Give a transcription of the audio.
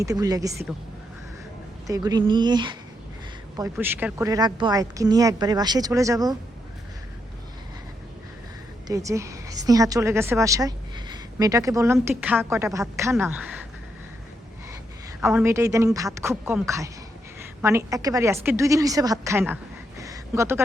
নিতে ভুলে গেছিল, তো এগুলি নিয়ে পরিষ্কার করে রাখবো। আয়াতকে নিয়ে একবারে বাসায় চলে যাব। তো এই যে স্নেহা চলে গেছে বাসায়। মেয়েটাকে বললাম তুই খা, কয়টা ভাত খা না। আমার মেয়েটা ইদানিং ভাত খুব কম খায়, মানে একেবারে আজকে 2 দিন হয়েছে ভাত খায় না। গতকাল।